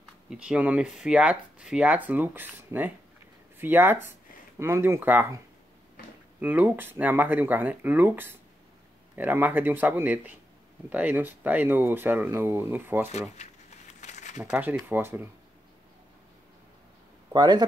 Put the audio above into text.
E tinha o nome Fiat Lux, né? Fiat, o nome de um carro. Lux, né? A marca de um carro, né? Lux era a marca de um sabonete. Tá aí no fósforo. Na caixa de fósforo. 40.